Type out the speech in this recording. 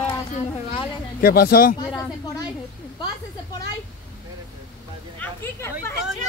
Así no se vale. ¿Qué pasó? Pásese por ahí. Pásese por ahí. Aquí que pasa.